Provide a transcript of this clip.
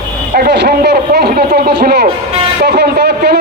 একটা সুন্দর পরিস্থিতি চলতেছিল, তখন তারা কেন?